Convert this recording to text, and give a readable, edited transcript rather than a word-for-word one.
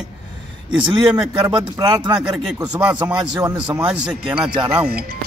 इसलिए मैं करबद्ध प्रार्थना करके कुशवाहा समाज से और अन्य समाज से कहना चाह रहा हूँ।